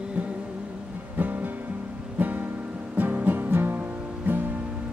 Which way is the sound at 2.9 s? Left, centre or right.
Right.